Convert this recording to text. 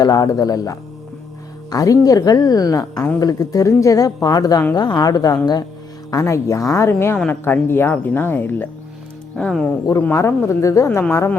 ஆடுதல் எல்லாம். அறிஞர்கள் அவங்களுக்கு தெரிஞ்சதை பாடுதாங்க, ஆடுதாங்க. ஆனால் யாருமே அவனை கண்டியா அப்படின்னா இல்லை. ஒரு மரம் இருந்தது. அந்த மரம்.